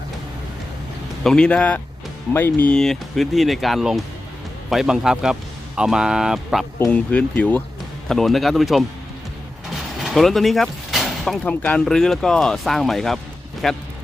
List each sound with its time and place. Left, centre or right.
1.2 s speech: centre; by 2.7 s left
2.7 s a man's voice: centre
6.9 s speech: centre
8.0 s speech: centre
10.0 s a sound: centre
11.4 s speech: centre
11.9 s speech: centre